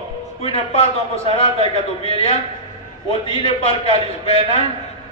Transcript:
Που είναι πάνω από 40 εκατομμύρια, ότι είναι παρκαρισμένα.